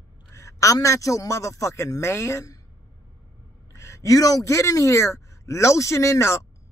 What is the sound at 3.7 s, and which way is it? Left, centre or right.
A man's voice, left.